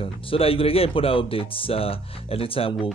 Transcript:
So that you can get important updates anytime we